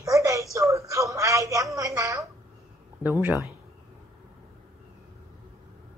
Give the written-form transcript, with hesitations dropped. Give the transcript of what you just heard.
Tới đây rồi không ai dám nói láo. Đúng rồi.